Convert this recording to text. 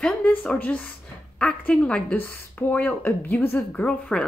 Feminists are just acting like the spoiled, abusive girlfriend.